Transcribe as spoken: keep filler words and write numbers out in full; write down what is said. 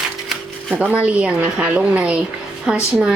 แล้วก็มาเรียงนะคะ ลงในภาชนะ